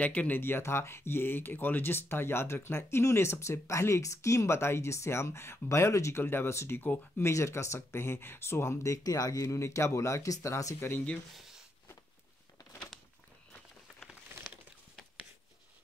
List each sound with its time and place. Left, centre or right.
0.0 s speech: left
0.4 s speech: left
8.9 s speech: left
11.3 s a sound: centre